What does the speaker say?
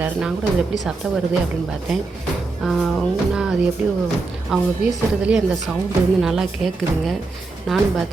நான் கூட அது எப்படி சத்தம் வருது அப்படின்னு பார்த்தேன். அவங்கன்னா அது எப்படி அவங்க வீசுறதுலேயே அந்த சவுண்டு வந்து நல்லா கேட்குதுங்க. நானும் பார்த்தேன்.